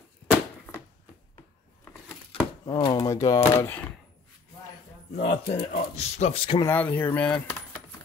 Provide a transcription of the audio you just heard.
Oh my God. Nothing. Oh, stuff's coming out of here, man.